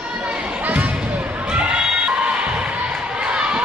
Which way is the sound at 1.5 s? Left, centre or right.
Right.